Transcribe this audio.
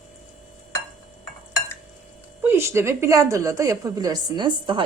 Bu işlemi blenderla da yapabilirsiniz. Daha